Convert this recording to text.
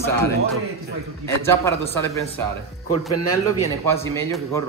È già paradossale pensare. Col pennello viene quasi meglio che col